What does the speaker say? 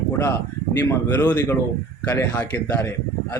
ಕೂಡ ನಿಮ್ಮ ವಿರೋಧಿಗಳು ಕಲೆ ಹಾಕಿದ್ದಾರೆ.